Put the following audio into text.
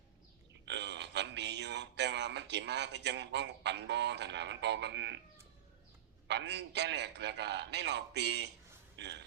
เออ ฝันดีอยู่ แต่ว่ามันสิมาคือจั่งความฝันบ่ซั่นน่ะ มันพอมันฝันแต่แรกแล้วก็ในรอบปี เออ